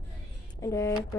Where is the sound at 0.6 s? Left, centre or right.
Centre.